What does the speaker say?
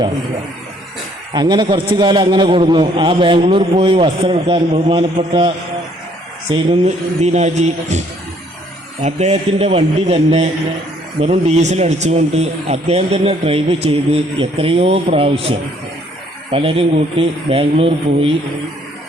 അങ്ങനെ കുറച്ചു കാലം അങ്ങനെ കൊടുന്നു. ആ ബാംഗ്ലൂർ പോയി വസ്ത്രം എടുക്കാൻ ബഹുമാനപ്പെട്ട സൈനുദ്ദീനാജി അദ്ദേഹത്തിന്റെ വണ്ടി തന്നെ വെറും ഡീസൽ അടിച്ചുകൊണ്ട് അദ്ദേഹം തന്നെ ഡ്രൈവ് ചെയ്ത് എത്രയോ പ്രാവശ്യം പലരും കൂട്ടി ബാംഗ്ലൂർ പോയി.